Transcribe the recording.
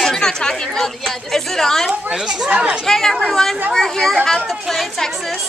You're not talking well. Yeah, is it on? Hey everyone, we're here at the Play Texas.